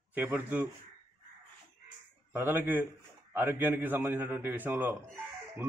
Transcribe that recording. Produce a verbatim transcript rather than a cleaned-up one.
చేపడుతూ ప్రజలకి ఆరోగ్యానికి సంబంధించినటువంటి విషయంలో.